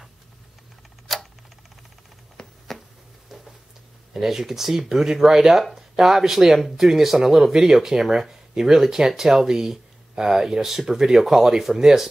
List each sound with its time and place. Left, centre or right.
1.1 s tick-tock: centre
2.4 s a sound: left
4.1 s speech: centre